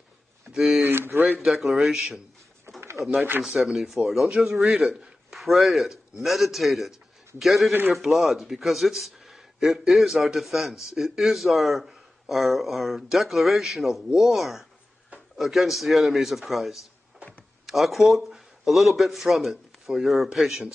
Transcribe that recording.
The Great Declaration of 1974. Don't just read it, pray it, meditate it, get it in your blood, because it is our defense. It is our declaration of war against the enemies of Christ. I'll quote a little bit from it for your patience.